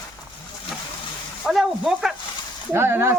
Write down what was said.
અલે ઊભો કર. ના ના.